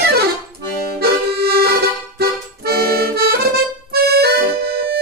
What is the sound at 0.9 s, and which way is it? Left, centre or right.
Music, right.